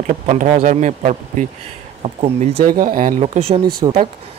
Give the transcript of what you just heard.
मतलब 15,000 में पर पपी आपको मिल जाएगा। And location is तक।